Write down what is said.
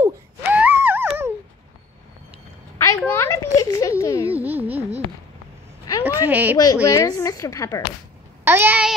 No! I want to be a chicken. Okay, Wait, where's Mr. Pepper? Oh, yeah.